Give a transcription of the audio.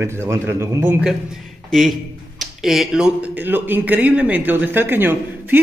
Estamos entrando en un búnker y increíblemente, donde está el cañón, fíjense.